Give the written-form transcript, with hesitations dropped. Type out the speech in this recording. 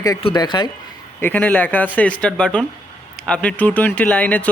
একটু দেখাই, এখানে লেখা আছে স্টার্ট বাটন। আপনি 220 লাইনে।